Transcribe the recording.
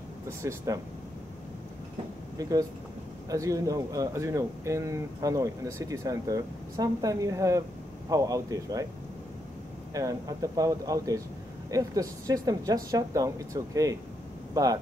The system. Because as you know, in Hanoi, in the city center, sometimes you have power outage, right? And at the power outage, if the system just shut down, it's okay. But